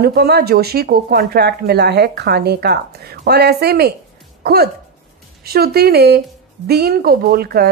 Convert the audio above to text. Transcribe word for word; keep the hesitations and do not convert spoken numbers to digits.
अनुपमा जोशी को कॉन्ट्रैक्ट मिला है खाने का। और ऐसे में खुद श्रुति ने दीन को बोलकर।